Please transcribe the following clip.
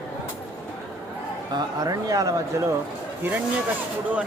ఆ అరణ్యాల మధ్యలో హిరణ్యకశిపుడు.